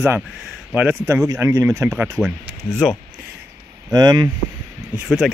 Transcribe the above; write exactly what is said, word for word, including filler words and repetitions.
Sagen. Weil das sind dann wirklich angenehme Temperaturen. So. Ähm, ich würde da